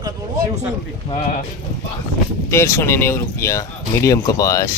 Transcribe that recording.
1390 રૂપિયા મીડિયમ કપાસ.